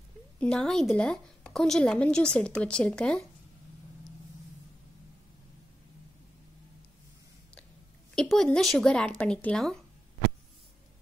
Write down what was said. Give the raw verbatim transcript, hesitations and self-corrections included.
நான் இதில் கொஞ்சம் லெமன் ஜூஸ் எடுத்து வச்சுருக்கேன். இப்போ இதில் சுகர் ஆட் பண்ணிக்கலாம்.